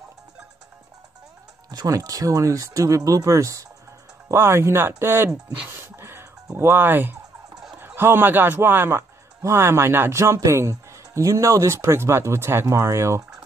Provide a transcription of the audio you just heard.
I just want to kill one of these stupid bloopers. Why are you not dead? Why? Oh my gosh, why am I not jumping? You know this prick's about to attack Mario.